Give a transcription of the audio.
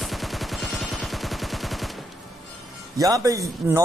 यहाँ पे।